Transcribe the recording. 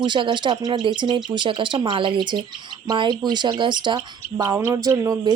পুঁইশাক গাছটা আপনারা দেখছেন, এই পুঁইশাক গাছটা মা লাগিয়েছে। মা এই পুঁইশাক গাছটা বাউনোর জন্য বেশ।